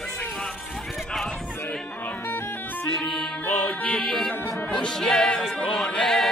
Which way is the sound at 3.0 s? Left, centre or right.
Centre.